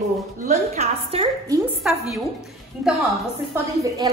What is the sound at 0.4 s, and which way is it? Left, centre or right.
A woman's voice, centre.